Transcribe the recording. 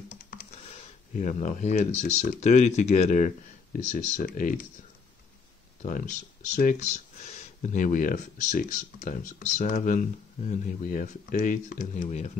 Here I'm now here, this is 30 together, this is 8 times 6, and here we have 6 times 7, and here we have 8, and here we have